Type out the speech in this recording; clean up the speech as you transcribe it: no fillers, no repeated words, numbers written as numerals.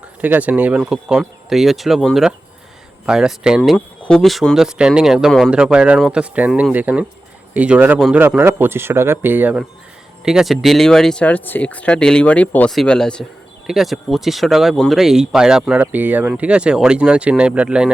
ঠিক আছে, নেবেন খুব কম। তো এই হচ্ছিলো বন্ধুরা পায়রা স্ট্যান্ডিং, খুবই সুন্দর স্ট্যান্ডিং, একদম অন্ধ্র পায়রার মতো স্ট্যান্ডিং, দেখে নিন। এই জোড়াটা বন্ধুরা আপনারা 2500 টাকায় পেয়ে যাবেন, ঠিক আছে। Delivery charge extra, delivery possible আছে, ঠিক আছে। 2500 টাকায় বন্ধুরা এই পায়রা আপনারা পেয়ে যাবেন, ঠিক আছে, original Chennai blood লাইনের।